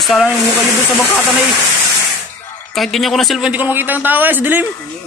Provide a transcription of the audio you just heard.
Sana yung mukha niyo doon sa bangkatan ay. Kahit ganyan ko na cellphone, hindi ko makita ng tao eh, sa dilim.